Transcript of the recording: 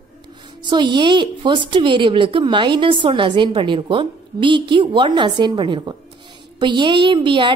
So ஏ first வேரியபிளுக்கு -1 assign பண்ணியிருக்கோம், பிக்கு 1 assign பண்ணியிருக்கோம். இப்போ ஏயும் பி ஆட்.